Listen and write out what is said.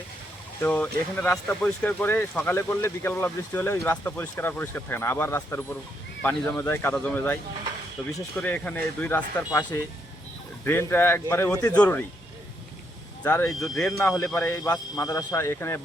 তো এখানে রাস্তা পরিষ্কার করে সকালে করলে বিকালবেলা বৃষ্টি হলে ওই রাস্তা পরিষ্কার আর পরিষ্কার থাকে না, আবার রাস্তার উপর পানি জমে যায়, কাদা জমে যায়। তো বিশেষ করে এখানে দুই রাস্তার পাশে ড্রেনটা একবারে অতি জরুরি। যার এই ড্রেন না হলে পারে এই বাস মাদ্রাসা এখানে।